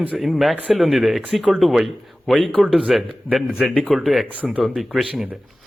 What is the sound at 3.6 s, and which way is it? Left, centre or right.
Speech, centre.